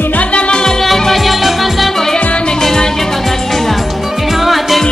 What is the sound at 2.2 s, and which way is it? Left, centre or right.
Music, left.